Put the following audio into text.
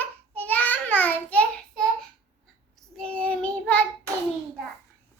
Rama.